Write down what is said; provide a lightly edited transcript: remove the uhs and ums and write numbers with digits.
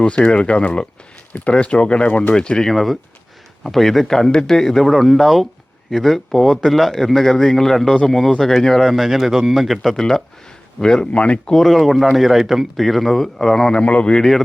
Use ചെയ്തെടുക്കാന്നുള്ളത്. ഇത്രയും സ്റ്റോക്കാണ് കൊണ്ട് വെച്ചിരിക്കുന്നത്. അപ്പോൾ ഇത് കണ്ടിട്ട് ഇതിവിടെ ഉണ്ടാവും, ഇത് പോകത്തില്ല എന്ന് കരുതി നിങ്ങൾ 2 ദിവസം 3 ദിവസം കഴിഞ്ഞ് വരാമെന്ന് കഴിഞ്ഞാൽ ഇതൊന്നും കിട്ടത്തില്ല. വെറും മണിക്കൂറുകൾ കൊണ്ടാണ് ഈ ഒരു ഐറ്റം തീരുന്നത്. അതാണ് നമ്മൾ വീഡിയോ.